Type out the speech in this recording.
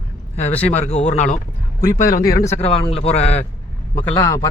விஷயமா இருக்குது ஒவ்வொரு நாளும். குறிப்பாக இதில் வந்து இரண்டு சக்கர வாகனங்களில் போகிற மக்கள்லாம்.